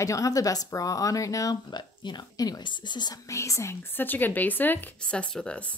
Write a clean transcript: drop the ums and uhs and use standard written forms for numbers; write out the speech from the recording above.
I don't have the best bra on right now, but you know, anyways, this is amazing. Such a good basic. Obsessed with this.